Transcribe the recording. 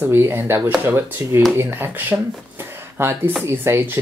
And I will show it to you in action. This is a